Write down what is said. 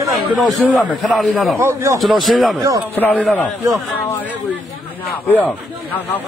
ကျွန်တော်ရှင်းရမယ်ခဏလေးနားတော့ကျွန်တော်ရှင်းရမယ်ခဏလေးနားတော့ပြောအေးအောင်။